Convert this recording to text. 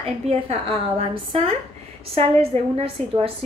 Empieza a avanzar, sales de una situación.